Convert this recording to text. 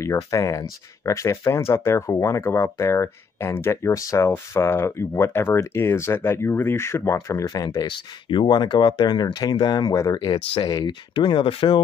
Your fans. You actually have fans out there who want to go out there and get yourself whatever it is that you really should want from your fan base. You want to go out there and entertain them, whether it's doing another film.